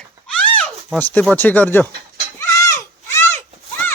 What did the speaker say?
મસ્તી પછી કરજો.